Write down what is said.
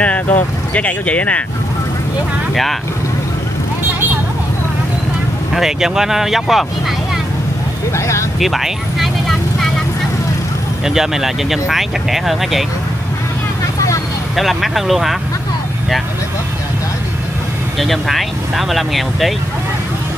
Cô, trái cây của chị đó nè. Vậy hả? Dạ. Ăn thiệt chứ không có nó dốc không? Ký 7 hả? Ký 7. 25, 35, 60. Chôm chôm này là chôm chôm Thái chắc rẻ hơn hả chị? 65 mắc hơn luôn hả? Dạ. Chôm chôm Thái 65.000 một ký.